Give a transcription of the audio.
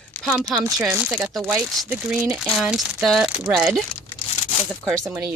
Pom-pom trims. I got the white, the green, and the red, because of course I'm going to